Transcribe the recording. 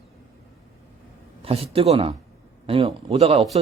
다시 뜨거나 아니면 오다가 없어.